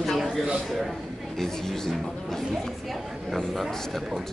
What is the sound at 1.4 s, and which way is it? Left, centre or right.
Speech, centre.